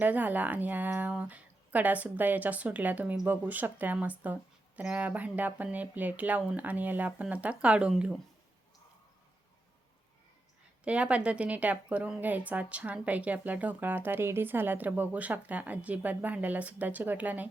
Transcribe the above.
झाला आणि कडासुद्धा याच्या सुटल्या, तुम्ही बघू शकता मस्त. तर भांडं आपण प्लेट लावून आणि याला आपण आता काढून घेऊ. तर या पद्धतीने टॅप करून घ्यायचा. छानपैकी आपला ढोकळा आता रेडी झाला. तर बघू शकता, अजिबात भांड्यालासुद्धा चिकटला नाही.